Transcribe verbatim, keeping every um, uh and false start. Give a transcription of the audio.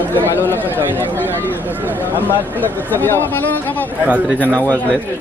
रात्रीचे नऊ वाजलेत.